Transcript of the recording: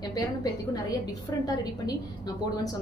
என் பேரனும் பேத்திக்கும் நிறைய டிஃப்ரெண்ட்டாக ரெடி பண்ணி நான் போடுவேன்னு.